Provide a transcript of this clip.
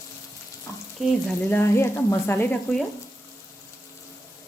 Okay, झालेलं आहे. आता मसाले टाकूया.